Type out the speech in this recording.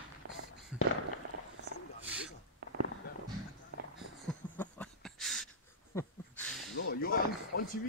So, you're on TV.